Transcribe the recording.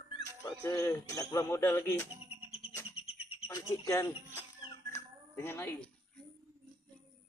Paksa nak keluar modal lagi. Pancitkan dengan air.